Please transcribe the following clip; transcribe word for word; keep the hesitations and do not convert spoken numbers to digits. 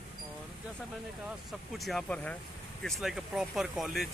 और जैसा मैंने कहा, सब कुछ यहाँ पर है। It's like a proper college.